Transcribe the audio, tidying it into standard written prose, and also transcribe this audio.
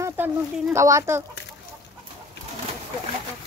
Tanong din na. Tawatok.